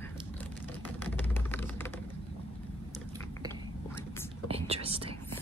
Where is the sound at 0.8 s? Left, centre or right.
Centre.